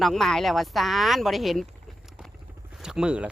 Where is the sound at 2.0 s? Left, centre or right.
Centre.